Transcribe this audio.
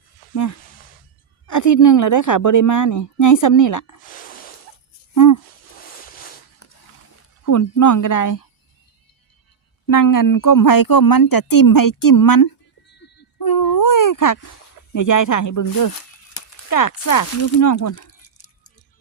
เนี่ย อาทิตย์หนึ่งแล้วได้อค่ะบ่ได้มานี่ใหญ่ซ้ำนี่ล่ะ พุ่นน้องก็ได้ นั่งกันก้มไผก้มมันจะจิ้มให้จิ้มมัน โอ้ยคักเดี๋ยวยายถ่ายให้เบิ่งเด้อ กากสากอยู่พี่น้องพุ่น